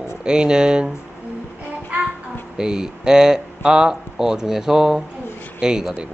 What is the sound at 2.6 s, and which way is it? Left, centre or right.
Speech, centre.